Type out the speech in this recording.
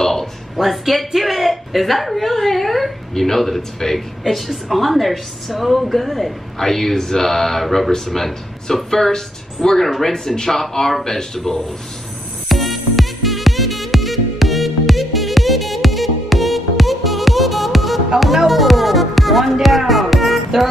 Salt. Let's get to it. Is that real hair? You know that it's fake. It's just on there so good. I use rubber cement. So first, we're gonna rinse and chop our vegetables. Oh no, one down. Throw